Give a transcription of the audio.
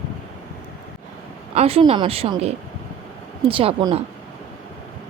আসুন আমার সঙ্গে। যাব না।